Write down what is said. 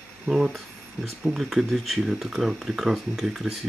Ну вот, Республика де Чили, такая вот прекрасненькая и красивая.